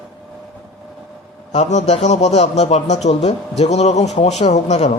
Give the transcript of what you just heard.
আপনার দেখানো পথে আপনার পার্টনার চলবে, যে কোনো রকম সমস্যা হোক না কেন।